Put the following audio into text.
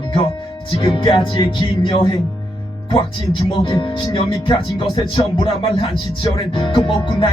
것. 지금까지의 긴 여행 꽉 쥔 주먹에 신념이 가진 것의 전부라 말한 시절엔 겁먹고 나.